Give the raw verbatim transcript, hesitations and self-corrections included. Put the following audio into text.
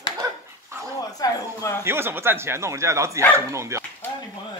我在乎吗？你为什么站起来弄人家，然后自己还全部弄掉？哎，女朋友。